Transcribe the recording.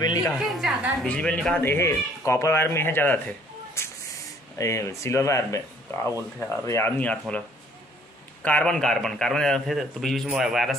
Bill नहीं कहा, बिजली बिल नहीं कहा, ये कॉपर वायर में है ज़्यादा थे, ये सिल्वर वायर में का बोलते हैं यार, याद नहीं आता मोला। कार्बन ज़्यादा थे, तो बीच बीच में वायरस।